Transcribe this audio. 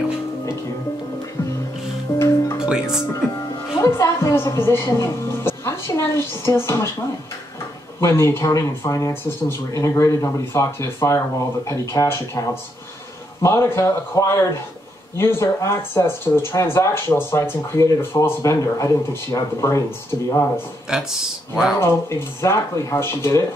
Thank you. Please. What exactly was her position here? How did she manage to steal so much money? When the accounting and finance systems were integrated, nobody thought to firewall the petty cash accounts. Monica acquired user access to the transactional sites and created a false vendor. I didn't think she had the brains, to be honest. That's, wow. I don't know exactly how she did it.